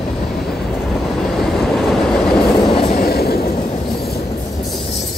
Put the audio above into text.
(no speech)